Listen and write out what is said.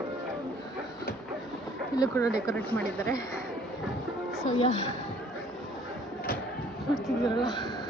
ಇಲ್ಲೂ ಕೂಡ ಡೆಕೋರೇಟ್ ಮಾಡಿದ್ದಾರೆ. So yeah, ನೋಡ್ತಿದ್ದೀರಲ್ಲ.